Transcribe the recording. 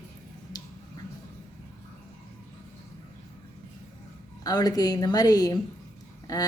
அவளுக்கு இந்த மாதிரி.